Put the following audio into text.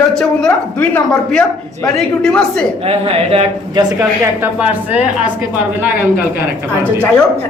হচ্ছে বন্ধুরা 2 number pair. বাইরে একটু ডিম আছে? হ্যাঁ, এটা গেছে কালকে একটা পারছে, আজকে পারবে না, আগামী কালকে আরেকটা পারবে। আচ্ছা যাই হোক।